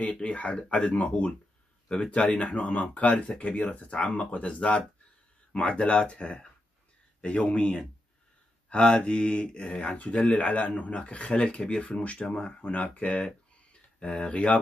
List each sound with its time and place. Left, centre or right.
0.1 s speech: left
1.9 s speech: left
2.2 s speech: left
10.3 s speech: left